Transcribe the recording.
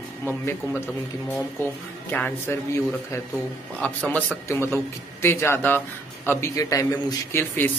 Mummy को मतलब उनकी मॉम को कैंसर भी हो रखा है, तो आप समझ सकते हो मतलब कितने ज़्यादा अभी के टाइम में मुश्किल फेस।